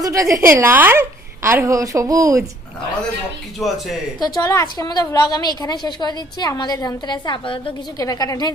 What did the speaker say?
দুটো যে লাল আর সবুজ, আমাদের সবকিছু আছে। তো চলো আজকের মতো ভ্লগ আমি এখানে শেষ করে দিচ্ছি। আমাদের ধনতেরাসে আপাতত কিছু কেনাকাটা নেই।